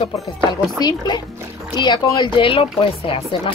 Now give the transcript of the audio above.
Porque está algo simple y ya con el hielo pues se hace más.